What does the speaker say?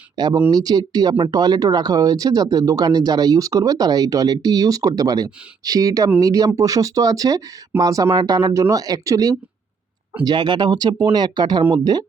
এবং নিচে একটি আপনার টয়লেটও রাখা হয়েছে, যাতে দোকানে যারা ইউজ করবে তারা এই টয়লেটটি ইউজ করতে পারে। সিঁড়িটা মিডিয়াম প্রশস্ত আছে মাল সামান টানার জন্য। অ্যাকচুয়ালি জায়গাটা হচ্ছে 0.75 কাঠার মধ্যে।